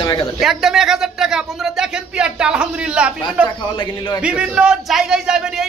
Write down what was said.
একদম 1000 টাকা। বন্ধুরা দেখেন পিয়ারটা, আলহামদুলিল্লাহ। বিভিন্ন জায়গায় যাবেন এই।